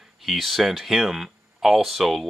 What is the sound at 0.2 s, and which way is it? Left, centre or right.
Speech, centre.